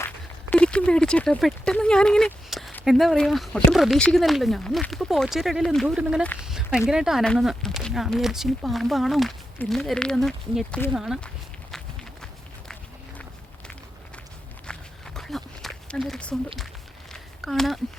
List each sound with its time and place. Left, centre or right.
0.5 s speech: centre
14.7 s walk: centre
17.1 s a sound: centre